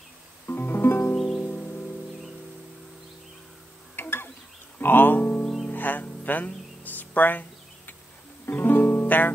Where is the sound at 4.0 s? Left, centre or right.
Left.